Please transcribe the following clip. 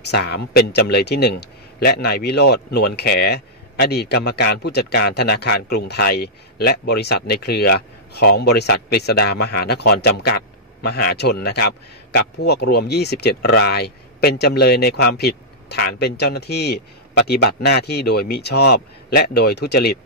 13 เป็นจำเลยที่ 1 และนายวิโรจน์นวลแข อดีตกรรมการผู้จัดการธนาคารกรุงไทย และบริษัทในเครือของบริษัทกฤษดามหานครจำกัดมหาชนนะครับ กับพวกรวม 27 ราย เป็นจำเลยในความผิดฐานเป็นเจ้าหน้าที่ปฏิบัติหน้าที่โดยมิชอบ และโดยทุจริต